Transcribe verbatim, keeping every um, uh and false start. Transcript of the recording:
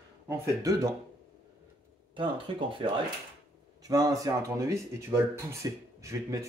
En fait, dedans, tu as un truc en ferraille. Tu vas insérer un tournevis et tu vas le pousser. Je vais te mettre